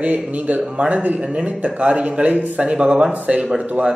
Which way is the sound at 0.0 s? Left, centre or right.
Right.